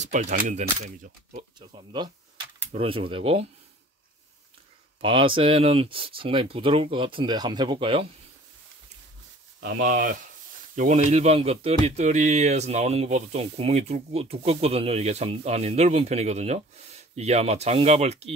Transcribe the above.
6발 장전되는 셈이죠. 죄송합니다. 이런 식으로 되고, 방아쇠는 상당히 부드러울 것 같은데 한번 해볼까요? 아마 요거는 일반 그 떠리에서 나오는 것보다 좀 구멍이 두껍거든요. 이게 참, 아니, 넓은 편이거든요. 이게 아마 장갑을